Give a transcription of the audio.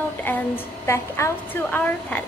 And back out to our patio.